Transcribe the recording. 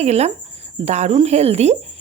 গেলাম দারুণ হেলদি।